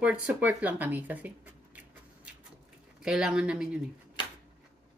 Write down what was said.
Support, support lang kami kasi kailangan namin yun eh.